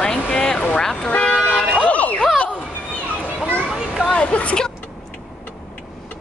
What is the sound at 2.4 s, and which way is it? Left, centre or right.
Children playing, left.